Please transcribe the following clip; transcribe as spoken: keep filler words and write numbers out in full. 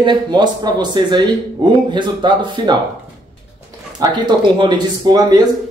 Né? Mostro pra vocês aí o resultado final. Aqui tô com um rolinho de espuma mesmo.